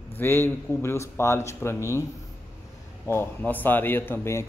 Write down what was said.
Veio e cobriu os pallets para mim. Ó, nossa areia também aqui.